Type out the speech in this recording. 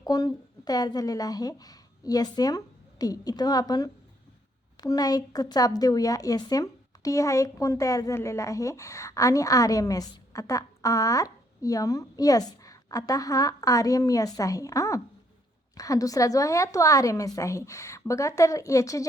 कोन तयार झालेला आहे SMT. इथं आपण पुन्हा एक चाप देऊया. SMT हा एक कोन तयार झालेला आहे आणि RMS. आता RMS, आता हा RMS आहे. हां, हा दुसरा जो आहे तो RMS आहे. बघा, तर याचे जे